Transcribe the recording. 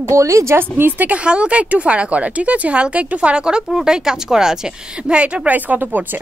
গলি জাস্ট নিচ থেকে হালকা একটু ফাড়া করা, ঠিক আছে, হালকা একটু ফাড়া করা, পুরোটাই কাজ করা আছে। ভাই এটার প্রাইস কত পড়ছে?